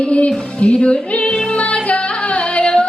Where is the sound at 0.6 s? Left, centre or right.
Left.